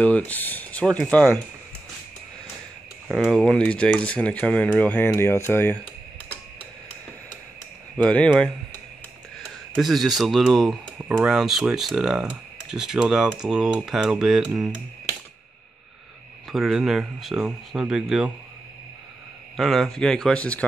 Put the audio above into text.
It's working fine. I don't know, one of these days it's going to come in real handy, I'll tell you. But anyway, this is just a little round switch that I just drilled out the little paddle bit and put it in there, so it's not a big deal. I don't know, if you got any questions,